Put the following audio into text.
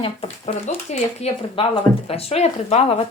Продуктів, які я придбала в АТБ. Що я придбала в